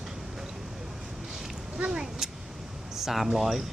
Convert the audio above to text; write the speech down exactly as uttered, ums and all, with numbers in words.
เท่าไหร่ สามร้อย